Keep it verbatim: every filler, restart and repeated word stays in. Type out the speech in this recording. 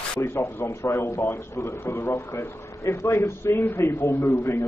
Police officers on trail bikes for the, for the rough bits. If they had seen people moving.